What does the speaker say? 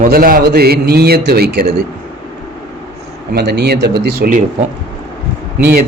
முதலாவது நீயத்து வைக்கிறது. நம்ம அந்த நீயத்தை பற்றி சொல்லியிருப்போம். நீயத்து.